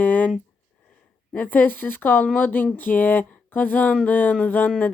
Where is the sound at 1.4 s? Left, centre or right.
Left.